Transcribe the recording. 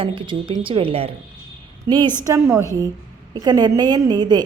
తనకి చూపించి వెళ్ళారు. నీ ఇష్టం మోహి, ఇక నిర్ణయం నీదే.